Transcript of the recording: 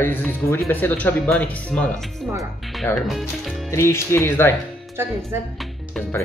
Izgovori besedo Chubby Bunny, ti si zmaga. Zmaga. Ja, gremo. 3, 4, zdaj. Čakaj, zdaj. Jaz sem prvi.